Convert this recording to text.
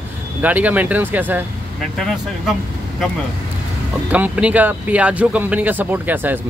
गाड़ी का मेंटेनेंस कैसा है? मेंटेनेंस एकदम कम है। और कंपनी का, पियाजियो कंपनी का सपोर्ट कैसा है इसमें?